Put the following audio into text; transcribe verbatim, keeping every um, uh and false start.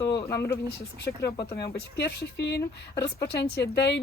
Nam również jest przykro, bo to miał być pierwszy film, rozpoczęcie daily.